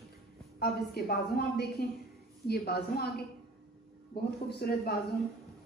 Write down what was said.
अब इसके बाजू आप देखें, ये बाजू आगे बहुत खूबसूरत बाजू।